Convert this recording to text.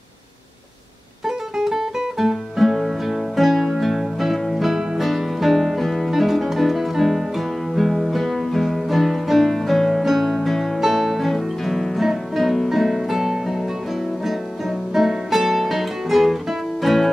(no speech)